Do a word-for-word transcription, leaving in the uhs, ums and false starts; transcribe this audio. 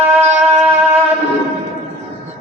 (no speech)